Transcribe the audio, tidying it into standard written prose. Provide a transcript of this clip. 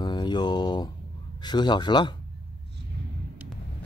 有10个小时了。